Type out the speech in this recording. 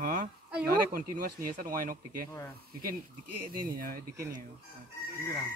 Ha? Ayo. Nare continuous niesa donga inok dike. Dike, dike de nia, dike nia.